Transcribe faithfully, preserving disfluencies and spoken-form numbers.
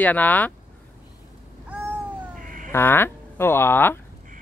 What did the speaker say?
Yan ah? Ha? Oo ah?